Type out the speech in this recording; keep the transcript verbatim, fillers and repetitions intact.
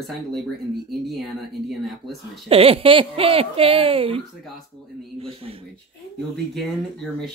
Assigned to labor in the Indiana, Indianapolis mission. Hey, hey, hey, hey. Preach the gospel in the English language. You'll begin your mission.